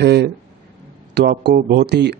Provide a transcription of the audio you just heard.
है तो आपको बहुत ही।